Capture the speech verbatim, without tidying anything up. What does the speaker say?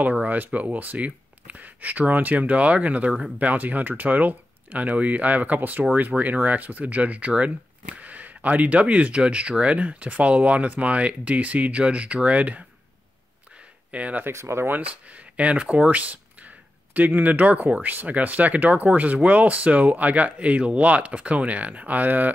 Colorized, but we'll see. Strontium Dog, another bounty hunter title. I know he, I have a couple stories where he interacts with Judge Dredd. I D W's Judge Dredd, to follow on with my D C Judge Dredd, and I think some other ones. And of course, digging the Dark Horse. I got a stack of Dark Horse as well, so I got a lot of Conan. I, uh,